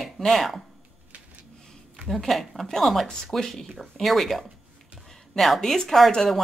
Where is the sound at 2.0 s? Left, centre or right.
Centre.